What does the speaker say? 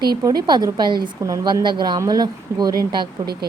Tea పొడి 10 రూపాయలు తీసుకున్నాను 100 గ్రాముల గోరింటాకు పొడికి.